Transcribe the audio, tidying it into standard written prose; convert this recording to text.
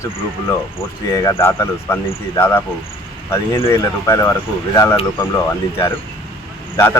గ్రూపుల్లో పోస్ట్ చేయగా దాతలు స్పందించి దాదాపు 15,000 రూపాయల వరకు విరాళాల రూపంలో అందించారు. దాతల.